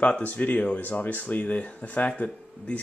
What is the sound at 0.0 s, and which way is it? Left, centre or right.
Speech, left.